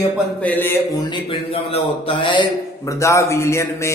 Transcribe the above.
अपन पहले ऊर्णीकरण का मतलब होता है मृदा विलयन में।